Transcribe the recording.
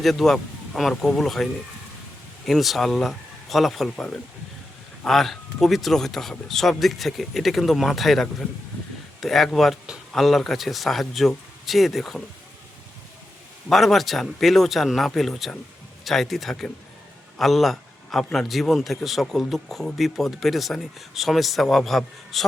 যে দোয়া আমার কবুল হয়নি, ইনশাআল্লাহ ফলাফল পাবেন। আর পবিত্র হতে হবে সব দিক থেকে, এটা কিন্তু মাথায় রাখবেন। তো একবার আল্লাহর কাছে সাহায্য চেয়ে দেখুন, বারবার চান, পেলেও চান, না পেলেও চান, চাইতেই থাকেন। আল্লাহ আপনার জীবন থেকে সকল দুঃখ, বিপদ, পেরেশানি, সমস্যা, অভাব সব।